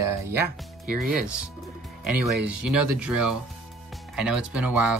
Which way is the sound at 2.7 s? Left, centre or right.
Right.